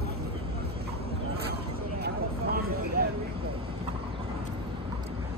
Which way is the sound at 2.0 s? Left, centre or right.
Right.